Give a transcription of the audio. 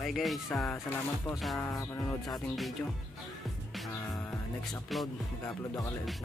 Okay guys, salamat po sa panonood sa ating video. Next upload, mag-upload ako.